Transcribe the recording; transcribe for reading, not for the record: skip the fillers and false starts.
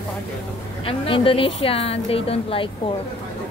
I'm not. Indonesia, they don't like pork.